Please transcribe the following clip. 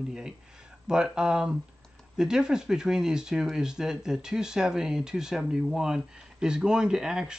But the difference between these two is that the 270 and 271 is going to